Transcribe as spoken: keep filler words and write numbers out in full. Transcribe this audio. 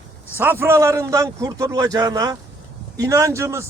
Safralarından kurtulacağına inancımız.